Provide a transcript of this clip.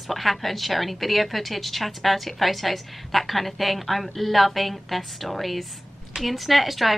What happened, share any video footage, chat about it, photos, that kind of thing. I'm loving their stories. The internet is driving